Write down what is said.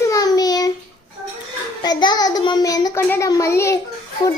Mummy, పెద్దది వద్దు mummy, ఎందుకంటే నేను మళ్ళీ ఫుడ్.